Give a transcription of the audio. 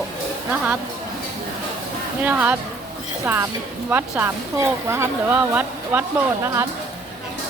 นะครับ นี่นะครับ สามวัดสามโคกนะครับ หรือว่าวัดโบสถ์นะครับ